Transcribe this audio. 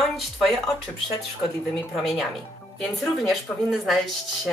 Chronić Twoje oczy przed szkodliwymi promieniami. Więc również powinny znaleźć się